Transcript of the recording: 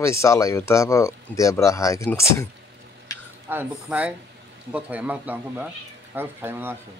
Bai chalaio ta bo debra hai khe nukjak. Ani bwkhnai gothoi mang tong khe ba, ang khai mano se.